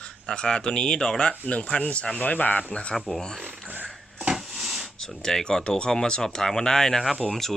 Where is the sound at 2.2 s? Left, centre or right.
Left.